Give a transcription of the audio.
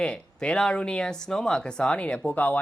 ဘယ်လာရူနီယန်စနိုးမှာကစားနေတဲ့ပိုကာဝါ